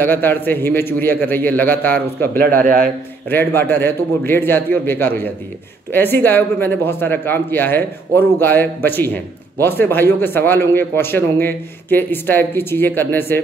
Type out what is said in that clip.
लगातार से हीमेचूरिया कर रही है, लगातार उसका ब्लड आ रहा है, रेड वाटर है, तो वो लेट जाती है और बेकार हो जाती है। तो ऐसी गायों पे मैंने बहुत सारा काम किया है और वो गाय बची हैं। बहुत से भाइयों के सवाल होंगे, क्वेश्चन होंगे कि इस टाइप की चीज़ें करने से।